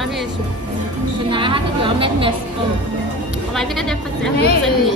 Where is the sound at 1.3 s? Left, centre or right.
Centre.